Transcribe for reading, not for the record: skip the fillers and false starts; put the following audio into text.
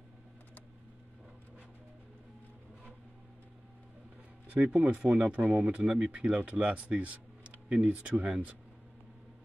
So let me put my phone down for a moment and let me peel out the last of these. It needs two hands.